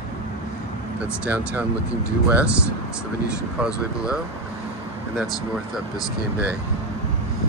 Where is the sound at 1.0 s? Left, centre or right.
Centre.